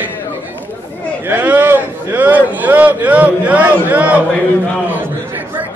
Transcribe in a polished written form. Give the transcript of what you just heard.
Yo.